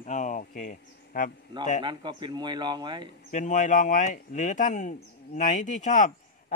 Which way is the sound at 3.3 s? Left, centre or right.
Left.